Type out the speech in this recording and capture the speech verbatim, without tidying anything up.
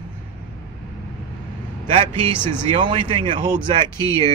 That piece is the only thing that holds that key in.